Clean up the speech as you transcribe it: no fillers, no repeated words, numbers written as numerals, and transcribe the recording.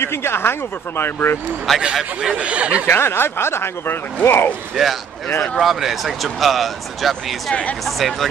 You can get a hangover from Irn-Bru. I believe it. You can. I've had a hangover. I was like, whoa. Yeah, it was like ramen. It's like it's a Japanese drink. It's the same.